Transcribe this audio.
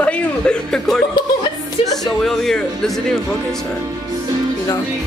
Why are you recording? So we over here. Does it even focus? Or no.